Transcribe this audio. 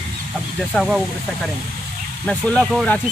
अब जैसा होगा वो वैसा करेंगे। मैं 16 को रांची।